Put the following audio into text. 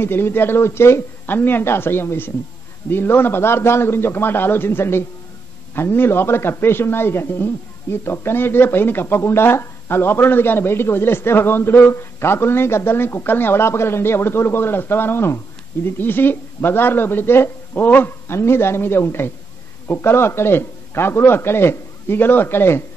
తెలివితేటలు వచ్చాయి, అన్నీ అంటే అసహ్యం వేసింది. దీనిలో ఉన్న పదార్థాల గురించి ఒక మాట ఆలోచించండి. అన్నీ లోపల కప్పేసి ఉన్నాయి, కానీ ఈ తొక్కనేటిదే పైన కప్పకుండా ఆ లోపల ఉన్నది కానీ బయటికి వదిలేస్తే భగవంతుడు కాకుల్ని గద్దల్ని కుక్కల్ని ఎవడాపగలడండి? ఎవడు తోలుకోగలడు అస్తమానమును? ఇది తీసి బజార్లో పెడితే ఓ అన్నీ దాని మీదే ఉంటాయి. కుక్కలు అక్కడే, కాకులు అక్కడే, ఈగలు అక్కడే.